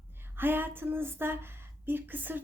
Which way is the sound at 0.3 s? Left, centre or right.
Right.